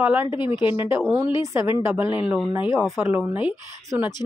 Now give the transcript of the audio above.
అలాంటివి మీకు ఏంటంటే ఓన్లీ 799లో ఉన్నాయి, ఆఫర్లో ఉన్నాయి. సో నచ్చిన.